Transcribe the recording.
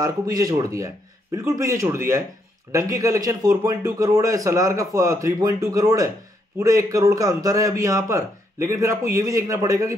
को पीछे छोड़ दिया है, बिल्कुल पीछे छोड़ दिया है। डंकी कलेक्शन 4.2 करोड़ है, सलार का 3.2 करोड़ है, पूरे 1 करोड़ का अंतर है अभी यहाँ पर। लेकिन फिर आपको ये भी देखना पड़ेगा कि